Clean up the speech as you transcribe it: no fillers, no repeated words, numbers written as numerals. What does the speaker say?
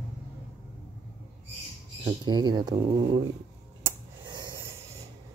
Oke, kita tunggu.